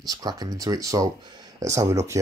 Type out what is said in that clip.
Let's cracking into it. So let's have a look here.